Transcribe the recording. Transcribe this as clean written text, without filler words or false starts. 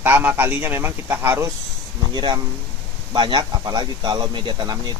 Pertama kalinya memang kita harus menyiram banyak, apalagi kalau media tanamnya.